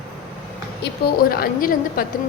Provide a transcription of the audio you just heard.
இப்போது ஒரு 5லேருந்து 10.